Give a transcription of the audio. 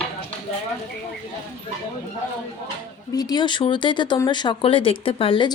Video শুরুতেই তো তোমরা সকলে দেখতে পারলে।